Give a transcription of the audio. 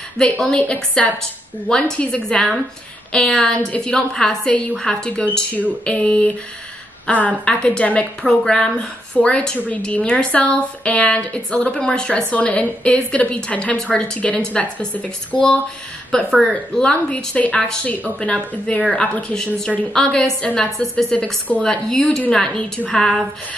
They only accept one TEAS exam, and if you don't pass it, you have to go to a academic program for it to redeem yourself, and it's a little bit more stressful and it is going to be 10 times harder to get into that specific school. But for Long Beach, they actually open up their applications starting August, and that's the specific school that you do not need to have